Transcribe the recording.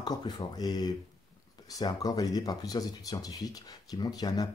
Encore plus fort. Et c'est encore validé par plusieurs études scientifiques qui montrent qu'il y a un